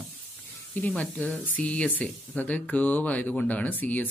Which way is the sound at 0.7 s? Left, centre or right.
Left.